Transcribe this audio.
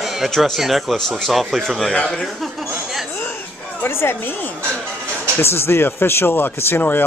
That dress and necklace looks awfully familiar. Yes. What does that mean? This is the official Casino Royale.